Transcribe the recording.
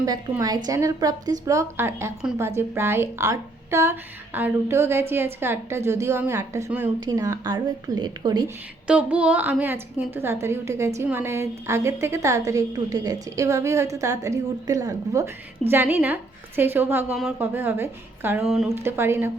Back to my channel Prapti's blog. আর এখন বাজে প্রায় 8টা, আর উঠেও গেছি আজকে 8টা। যদিও আমি 8টার সময় উঠি না, আরও একটু লেট করি, তবুও আমি আজকে কিন্তু তাড়াতাড়ি উঠে গেছি, মানে আগের থেকে তাড়াতাড়ি একটু উঠে গেছি। এভাবেই হয়তো তাড়াতাড়ি উঠতে লাগবো, জানি না সেই সৌভাগ্য আমার কবে হবে, কারণ উঠতে পারি না।